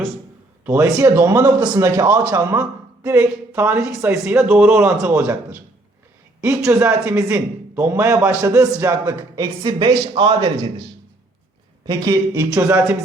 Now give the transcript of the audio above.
Dolayısıyla donma noktasındaki alçalma direkt tanecik sayısıyla doğru orantılı olacaktır. İlk çözeltimizin donmaya başladığı sıcaklık eksi 5 A derecedir. Peki ilk çözeltimizin